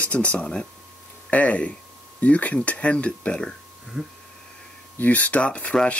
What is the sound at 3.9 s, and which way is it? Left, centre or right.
Speech, centre.